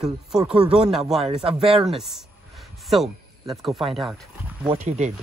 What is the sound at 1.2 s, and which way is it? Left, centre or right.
Speech, centre.